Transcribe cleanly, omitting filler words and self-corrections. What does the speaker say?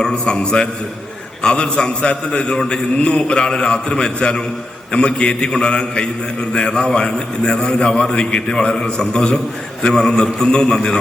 അവരോട് സംസാരിച്ചു. അതൊരു സംസാരത്തിന്റെ ഇതുകൊണ്ട് ഇന്നും ഒരാൾ രാത്രി മരിച്ചാലും നമ്മൾ കയറ്റി കൊണ്ടുവരാൻ കഴിയുന്ന ഒരു നേതാവാണ്. ഈ നേതാവിന്റെ അവാർഡ് എനിക്ക് കിട്ടി. വളരെ സന്തോഷം. ഇത് പറഞ്ഞ് നിർത്തുന്നു. നന്ദി.